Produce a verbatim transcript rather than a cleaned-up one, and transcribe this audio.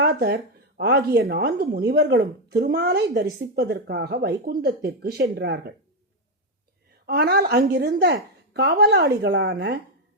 ஆகிய நான்கு முனிவர்களும் திருமாலை தரிசிப்பதற்காக வைகுந்தத்திற்கு சென்றார்கள். ஆனால் அங்கிருந்த காவலாளிகளான